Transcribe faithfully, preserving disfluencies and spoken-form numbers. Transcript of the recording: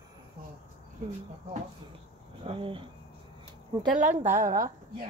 Ừ. Cái lớn tờ đó.